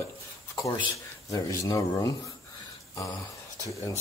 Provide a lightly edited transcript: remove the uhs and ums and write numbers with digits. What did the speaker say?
Of course, there is no room to